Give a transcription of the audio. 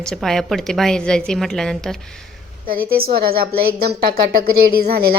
पाया पडते बाहेर जायचे म्हटल्यानंतर. तरी ते स्वराज आपलं एकदम टकाटक रेडी झालेला.